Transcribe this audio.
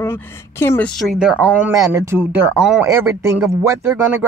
chemistry, their own magnitude, their own everything of what they're going to